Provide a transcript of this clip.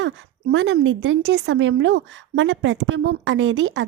మనం నిద్రించే సమయంలో మన ప్రతిబింబం అనేది.